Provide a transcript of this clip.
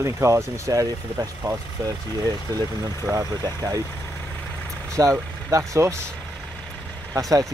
Selling cars in this area for the best part of 30 years, delivering them for over a decade. So that's us. That's how to